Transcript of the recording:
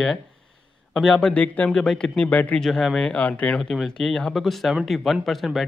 है। अब यहाँ पर देखते हैं हम कि भाई कितनी बैटरी जो है हमें ड्रेन होती मिलती है। यहाँ पर कुछ 71% बैटरी।